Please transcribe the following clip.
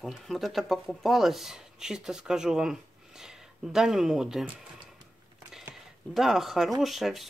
Вот это покупалось, чисто скажу вам, дань моды. Да, хорошее все.